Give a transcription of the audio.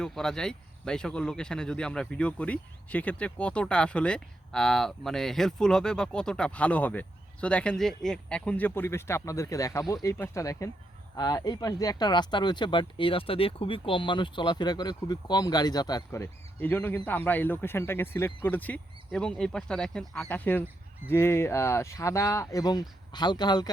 করা যায় বা এই সকল লোকেশানে যদি আমরা ভিডিও করি সেক্ষেত্রে কতটা আসলে মানে হেল্পফুল হবে বা কতটা ভালো হবে। সো দেখেন যে এখন যে পরিবেশটা আপনাদেরকে দেখাবো, এই পাশটা দেখেন, এই পাশ দিয়ে একটা রাস্তা রয়েছে, বাট এই রাস্তা দিয়ে খুবই কম মানুষ চলাফেরা করে, খুবই কম গাড়ি যাতায়াত করে। এই জন্য কিন্তু আমরা এই লোকেশনটাকে সিলেক্ট করেছি। এবং এই পাশটা দেখেন আকাশের যে সাদা এবং হালকা হালকা।